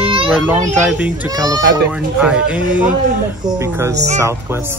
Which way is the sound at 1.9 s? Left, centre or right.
Centre.